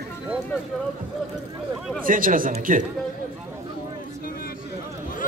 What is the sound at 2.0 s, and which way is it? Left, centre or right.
Speech, right.